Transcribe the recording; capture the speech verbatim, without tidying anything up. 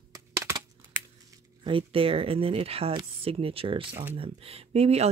Right there. And then it has signatures on them. Maybe I'll